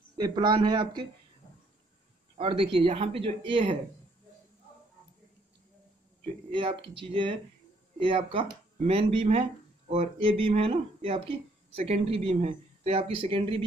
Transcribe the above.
ये प्लान है आपके। और देखिए यहाँ पे जो ए है, जो ए आपकी चीज़ें है, ए आपका मेन बीम है और ए बीम है ना, ये आपकी सेकेंडरी बीम है। तो ये आपकी सेकेंडरी बीम।